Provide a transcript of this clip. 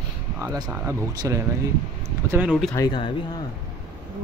आला सारा भूख से लगा भाई। अच्छा मैंने रोटी खाई कहाँ है अभी? हाँ।